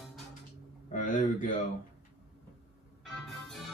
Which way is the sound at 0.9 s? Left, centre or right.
Left.